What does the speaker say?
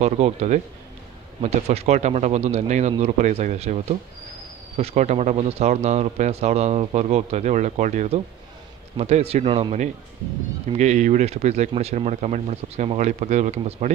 ರೂಪಾಯಿವರೆಗೂ ಹೋಗ್ತದೆ. ಮತ್ತು first quality tomato ಬಂದು ನಿನ್ನೆಯಿಂದ 100 ರೂಪಾಯಿ ರೈಸ್ ಆಗಿದೆ ಅಷ್ಟೇ ಇವತ್ತು. First quality tomato ಬಂದು 1400 ರೂಪಾಯಿ, 1400 ರೂಪಾಯಿವರೆಗೂ ಹೋಗ್ತಾಯಿದೆ, ಒಳ್ಳೆ ಕ್ವಾಲಿಟಿ ಇರೋದು. ಮತ್ತು ಸೀಡ್ ನೋಡೋಣ ಬನ್ನಿ. ನಿಮಗೆ ಈ ವಿಡಿಯೋ ಇಷ್ಟ ಪ್ಲೀಸ್ ಲೈಕ್ ಮಾಡಿ, ಶೇರ್ ಮಾಡಿ, ಕಮೆಂಟ್ ಮಾಡಿ, ಸಬ್ಸ್ಕ್ರೈಬ್ ಮಾಡಿ, ಪಕ್ಕದಲ್ಲಿ ಬೆಲ್ ಪ್ರೆಸ್ ಮಾಡಿ.